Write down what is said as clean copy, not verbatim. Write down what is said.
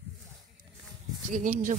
Sige, game.